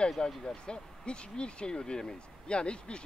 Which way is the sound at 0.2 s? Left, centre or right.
Left.